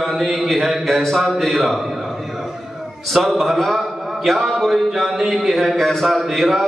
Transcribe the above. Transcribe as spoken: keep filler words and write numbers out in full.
जाने कि है कैसा तेरा सर, भला क्या कोई जाने कि है कैसा तेरा।